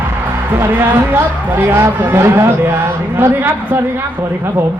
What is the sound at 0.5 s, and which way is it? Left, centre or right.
Speech, right.